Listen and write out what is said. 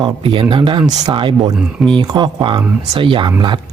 ขอบเหรียญทางด้านซ้ายบนมีข้อความสยามรัฐ